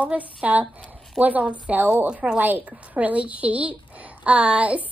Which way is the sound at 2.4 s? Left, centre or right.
Right.